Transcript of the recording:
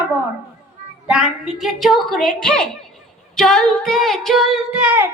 ডান দিকে চোখ রেখে চলতে চলতে।